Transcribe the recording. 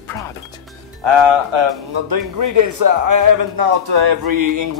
Product. The ingredients, I haven't not every ingredient.